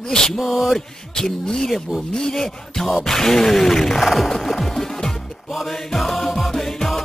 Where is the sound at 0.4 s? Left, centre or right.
Centre.